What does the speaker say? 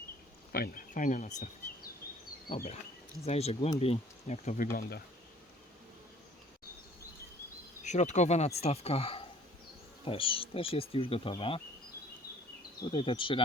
Fajne, fajne nadstawki. Dobra, zajrzę głębiej, jak to wygląda. Środkowa nadstawka też jest już gotowa. Tutaj te trzy